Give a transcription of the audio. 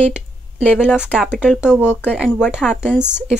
Level of capital per worker and what happens if